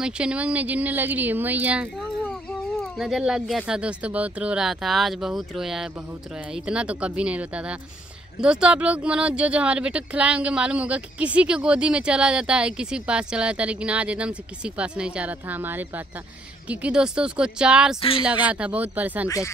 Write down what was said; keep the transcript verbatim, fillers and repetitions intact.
नजर लग रही है मैया, नजर लग गया था दोस्तों, बहुत रो रहा था आज, बहुत रोया है, बहुत रोया है, इतना तो कभी नहीं रोता था। दोस्तों आप लोग मनोज जो जो हमारे बेटे को खिलाए होंगे मालूम होगा कि किसी के गोदी में चला जाता है, किसी के पास चला जाता है, लेकिन आज एकदम से किसी के पास नहीं जा रहा था, हमारे पास था। क्योंकि दोस्तों उसको चार सुई लगा था, बहुत परेशान किया।